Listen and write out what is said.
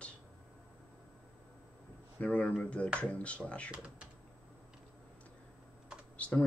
Then we're going to remove the trailing slash here. So then we're